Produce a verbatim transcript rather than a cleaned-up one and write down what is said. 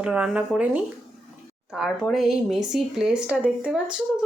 রান্না করে নিই। তারপরে এই মেসি প্লেসটা দেখতে পাচ্ছ তো?